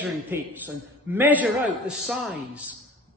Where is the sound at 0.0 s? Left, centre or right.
Centre.